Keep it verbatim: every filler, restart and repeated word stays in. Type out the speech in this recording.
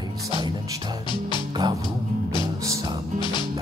Seinen Stern gar wundersam.